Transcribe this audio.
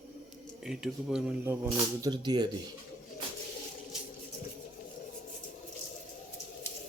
এইটুকু পরিমাণ লবণের ভিতরে দিয়ে দিই।